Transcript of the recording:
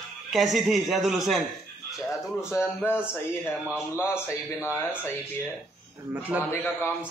कैसी थी जैदुल हुसैन? जैदुल हुसैन में सही है मामला, सही भी ना है सही भी है, मतलब पानी का काम।